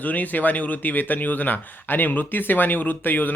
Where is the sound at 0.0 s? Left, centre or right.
Left.